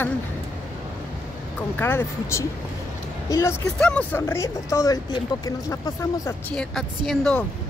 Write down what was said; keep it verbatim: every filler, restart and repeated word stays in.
Con cara de fuchi. Y los que estamos sonriendo todo el tiempo, que nos la pasamos haciendo.